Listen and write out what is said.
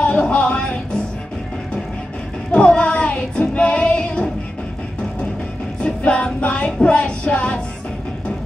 Hearts, polite to male, defend my precious.